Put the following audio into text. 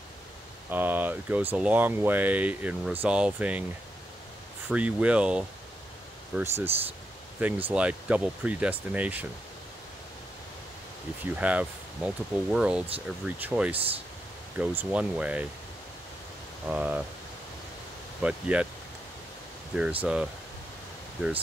It goes a long way in resolving free will versus things like double predestination. If you have multiple worlds, every choice goes one way, but yet there's a